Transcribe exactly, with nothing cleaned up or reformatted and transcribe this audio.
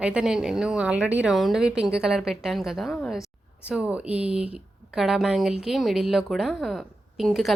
అయితే నేను నేను ఆల్రెడీ రౌండ్వి పింక్ కలర్ పెట్టాను కదా, సో ఈ కడా బ్యాంగిల్కి మిడిల్లో కూడా పింక్ కలర్.